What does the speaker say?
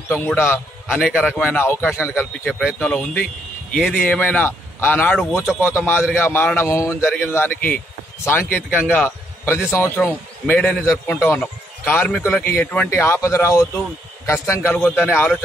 ప్రభుత్వం కూడా అనేక రకమైన అవకాశాలు కల్పించే ప్రయత్నంలో ఉంది. ఏది ఏమైనా ఆనాడు ఊచకోత మాదిరిగా మారణ హోమం జరిగిన దానికి సాంకేతికంగా ప్రతి సంవత్సరం మేడేని జరుపుకుంటూ ఉన్నాం. కార్మికులకి ఎటువంటి ఆపద రావద్దు, కష్టం కలగొద్దు అనే ఆలోచన.